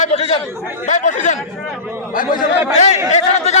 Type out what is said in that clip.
বসে যান ভাই, বসে যান। এখানে থেকে।